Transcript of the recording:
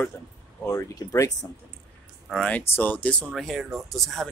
Hurt them, or you can break something. All right, so this one right here doesn't have